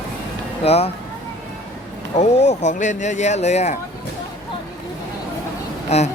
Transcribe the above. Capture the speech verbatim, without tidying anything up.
เหรอ โอ้ ของเล่นเยอะแยะเลยอ่ะ อ่ะ